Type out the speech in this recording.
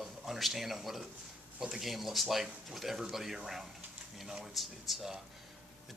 Understanding what the game looks like with everybody around. You know, it's the